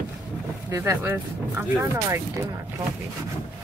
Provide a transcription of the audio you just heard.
Do that with? I'm trying to like do my coffee.